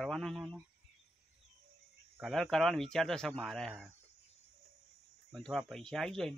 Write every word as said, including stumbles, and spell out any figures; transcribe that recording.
કરવાનો નો કલર કરવાનો વિચાર તો સબ મારે હા, પણ થોડા પૈસા આવી જાય ને.